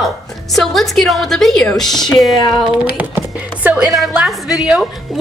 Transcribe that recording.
So let's get on with the video, shall we? So in our last video,